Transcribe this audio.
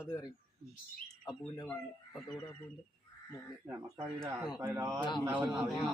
അത് അറിയും. അബുവിന്റെ മോന്, പത്തോട് അബുവിന്റെ മോന്. നമുക്കറിയില്ല. ആൾക്കാരെല്ലാവരും.